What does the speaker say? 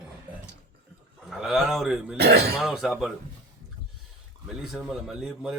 அழகான ஒரு மெல்லிசமான ஒரு சாப்பாடு. மெல்லிசமான மல்லிகைப்பூ மாதிரி.